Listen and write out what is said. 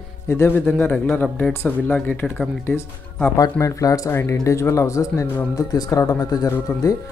ఇదే విధంగా regular updates, villa gated communities, apartment flats and individual houses నేను మీ ముందుకు తీసుకురావడం అయితే జరుగుతుంది.